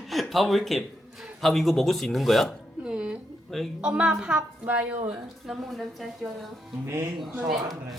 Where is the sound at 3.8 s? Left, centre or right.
Centre.